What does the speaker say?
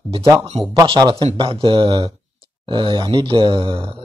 بدأ مباشرة بعد يعني.